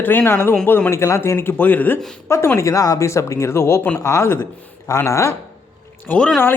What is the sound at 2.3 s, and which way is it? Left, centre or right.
Speech, left.